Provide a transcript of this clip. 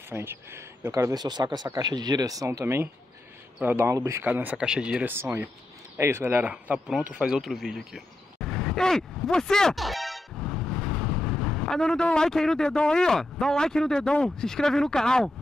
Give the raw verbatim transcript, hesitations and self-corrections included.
Frente. Eu quero ver se eu saco essa caixa de direção também, pra dar uma lubrificada nessa caixa de direção aí. É isso, galera. Tá pronto, vou fazer outro vídeo aqui. Ei, você! Ainda não deu um like aí no dedão aí, ó. Dá um like no dedão, se inscreve no canal.